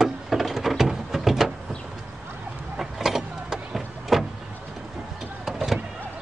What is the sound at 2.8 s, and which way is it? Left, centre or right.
Vehicle, centre.